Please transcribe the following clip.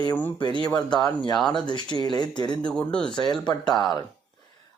பெரியவர்தான் ஞான திருஷ்டியிலே தெரிந்து கொண்டு செயல்பட்டார்.